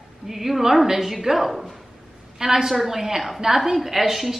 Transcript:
You learn as you go. And I certainly have. Now, I think as she's